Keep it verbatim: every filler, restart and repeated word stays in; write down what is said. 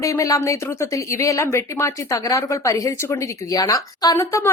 എല്ലാം നേതൃത്വത്തിൽ ഇവയെല്ലാം വെട്ടിമാറ്റി തകരാറുകൾ പരിഹരിച്ചുകൊണ്ടിരിക്കുകയാണ്. കനത്ത.